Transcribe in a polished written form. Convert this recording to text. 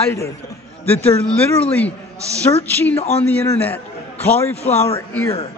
That they're literally searching on the internet cauliflower ear.